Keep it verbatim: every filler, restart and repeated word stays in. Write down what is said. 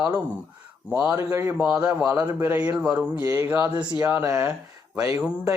மார்கழி மாத வளர்பிறையில் வரும் ஏகாதசியான வைகுண்ட.